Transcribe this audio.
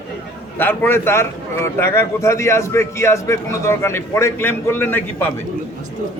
তারপরে তার টাকা কোথা দিয়ে আসবে, কি আসবে কোনো দরকার নেই, পরে ক্লেম করলে নাকি পাবে।